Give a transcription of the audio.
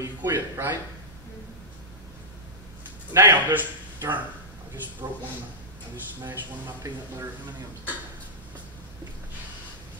You quit, right? Now, there's, darn, I just broke one of my, I just smashed one of my peanut butter M&Ms.